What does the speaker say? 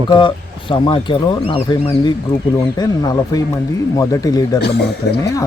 ఒక సమాఖ్యలో 40 మంది గ్రూపులు ఉంటే 40 మంది మొదటి లీడర్లు మాత్రమే.